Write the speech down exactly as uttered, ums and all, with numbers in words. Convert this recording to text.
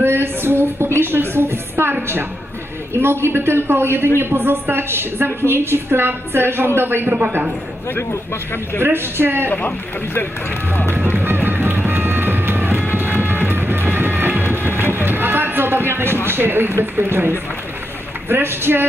Słów, publicznych słów wsparcia i mogliby tylko jedynie pozostać zamknięci w klatce rządowej propagandy. Wreszcie... A bardzo obawiamy się dzisiaj o ich bezpieczeństwo. Wreszcie.